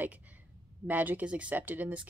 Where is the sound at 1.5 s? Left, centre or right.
Right.